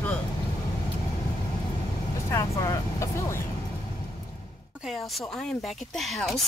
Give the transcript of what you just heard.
Look, it's time for a filling. Okay, y'all, so I am back at the house.